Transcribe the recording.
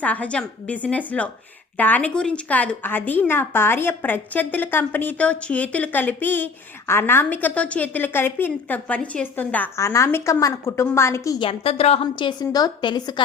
సహజం బిజినెస్లో. దాని గురించి కాదు, అది నా భార్య ప్రత్యర్థుల కంపెనీతో చేతులు కలిపి, అనామికతో చేతులు కలిపి ఇంత పని చేస్తుందా? అనామిక మన కుటుంబానికి ఎంత ద్రోహం చేసిందో తెలుసు.